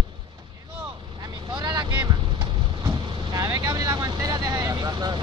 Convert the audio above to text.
Diego, la emisora la quema. Cada vez que abre la guantera deja el micro.